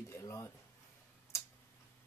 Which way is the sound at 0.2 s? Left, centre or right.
Left.